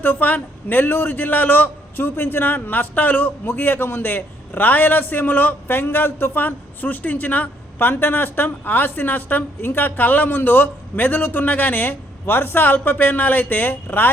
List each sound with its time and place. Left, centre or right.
0.0 s a man's voice: left